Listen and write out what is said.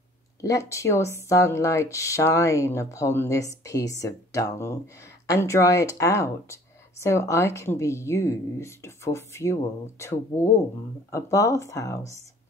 Let your sunlight shine upon this piece of dung and dry it out so I can be used for fuel to warm a bathhouse.